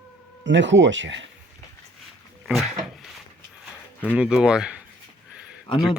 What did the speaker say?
Не хоче. Ну давай. А ну.